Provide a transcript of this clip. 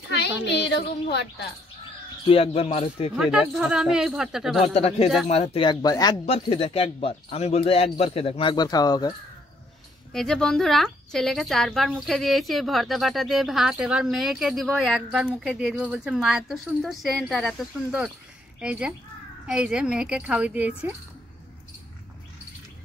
খাইনি এরকম ভর্তা। তুই একবার মার থেকে খেয়ে দেখ, হঠাৎ ভাবে আমি এই ভর্তাটা খেয়ে দেখ, মার থেকে একবার, একবার খেয়ে দেখ, একবার আমি বলতে একবার খেয়ে দেখ, মা একবার খাওয়া ওকে। এই যে বন্ধুরা, ছেলেকে চারবার মুখে দিয়েছি এই ভর্তা বাটা দিয়ে ভাত, এবার মেয়েকে দিব, একবার মুখে দিয়ে দিব। বলছে মা এত সুন্দর সেন্ট আর এত সুন্দর। এই যে মেয়েকে খাওয়িয়ে দিয়েছি।